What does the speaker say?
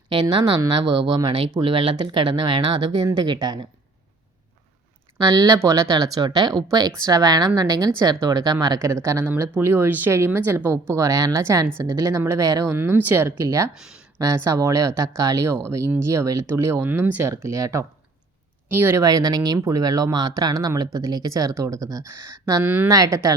എന്നാൽ നന്നായി വേവുകയും വേണം. ഈ പുളിവെള്ളത്തിൽ കിടന്ന് വേണം അത് വെന്ത് കിട്ടാൻ. നല്ല പോലെ തിളച്ചോട്ടെ. ഉപ്പ് എക്സ്ട്രാ വേണമെന്നുണ്ടെങ്കിൽ ചേർത്ത് കൊടുക്കാൻ മറക്കരുത്. കാരണം നമ്മൾ പുളി ഒഴിച്ച് കഴിയുമ്പോൾ ചിലപ്പോൾ ഉപ്പ് കുറയാനുള്ള ചാൻസ് ഉണ്ട്. ഇതിൽ നമ്മൾ വേറെ ഒന്നും ചേർക്കില്ല. സവോളയോ തക്കാളിയോ ഇഞ്ചിയോ വെളുത്തുള്ളിയോ ഒന്നും ചേർക്കില്ല കേട്ടോ. ഈ ഒരു വഴുതനങ്ങയും പുളിവെള്ളവും മാത്രമാണ് നമ്മളിപ്പോൾ ഇതിലേക്ക് ചേർത്ത് കൊടുക്കുന്നത്. നന്നായിട്ട്.